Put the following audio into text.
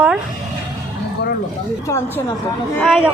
জানছে না তো। এই।